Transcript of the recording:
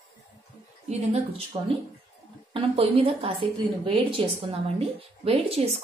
ఈ విధంగా గుచ్చుకొని మనం పొయ్యి మీద కాసేపు దీన్ని వేడి చేసుకుందామండి. వేడి.